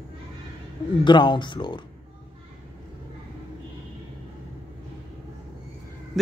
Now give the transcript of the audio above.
Ground floor.